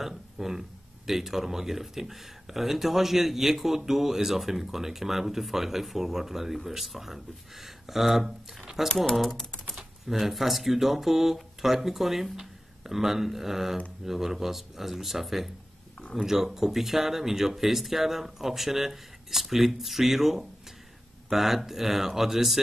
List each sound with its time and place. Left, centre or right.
0.0 s speech: centre
9.3 s typing: centre
9.8 s speech: centre